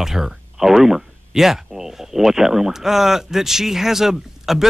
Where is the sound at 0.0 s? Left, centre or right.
Centre.